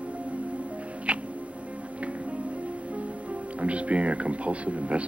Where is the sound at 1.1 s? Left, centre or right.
Right.